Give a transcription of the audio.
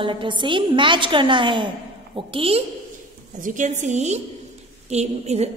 Letter से match करना है। Okay, as you can see.